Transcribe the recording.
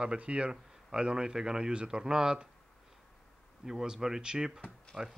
Have it here. I don't know if I'm gonna use it or not. It was very cheap. I